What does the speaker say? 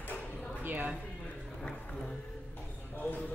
Yeah.